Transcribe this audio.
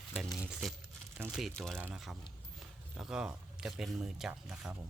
แบบนี้เสร็จทั้ง 4 ตัวแล้วนะครับผม แล้วก็จะเป็นมือจับนะครับผม